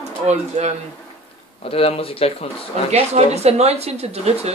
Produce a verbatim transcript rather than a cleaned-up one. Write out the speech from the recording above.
Und, ähm. Warte, da muss ich gleich kurz. Und gestern, heute ist der neunzehnte dritte.